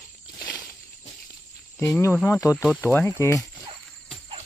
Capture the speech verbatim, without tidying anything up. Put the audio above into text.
Thì nhu nó tổ tổ tổ hết chị.